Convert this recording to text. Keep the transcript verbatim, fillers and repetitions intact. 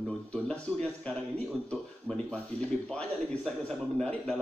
Menontonlah Suria sekarang ini untuk menikmati lebih banyak lagi segmen-segmen menarik dalam.